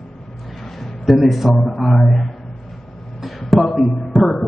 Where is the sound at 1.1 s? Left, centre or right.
Centre.